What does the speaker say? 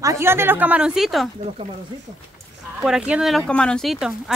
Aquí donde los camaroncitos. De los camaroncitos. Por aquí donde los camaroncitos.